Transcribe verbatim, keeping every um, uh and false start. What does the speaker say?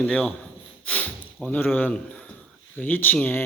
인데요. 오늘은 이 층에.